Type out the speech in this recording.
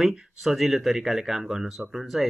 सजिलो तरिकाले काम गर्न सक्नुहुन्छ।